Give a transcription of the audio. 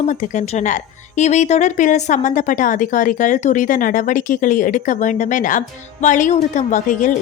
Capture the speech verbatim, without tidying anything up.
சுமத்துகின்றனர். இவை தொடர்பில் சம்பந்தப்பட்ட அதிகாரிகள் துரித நடவடிக்கைகளை எடுக்க வேண்டும் என வலியுறுத்தும் வகையில்.